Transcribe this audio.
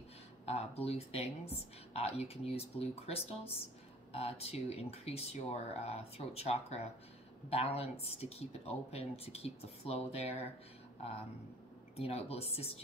Blue things. You can use blue crystals to increase your throat chakra balance, to keep it open, to keep the flow there. You know, it will assist